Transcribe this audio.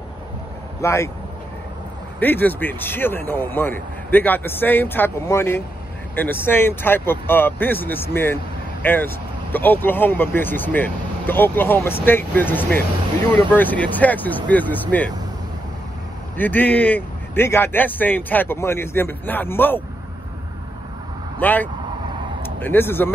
Like, they just been chilling on money. They got the same type of money and the same type of businessmen as the Oklahoma businessmen, the Oklahoma State businessmen, the University of Texas businessmen. You dig? They got that same type of money as them, if not more. Right? And this is a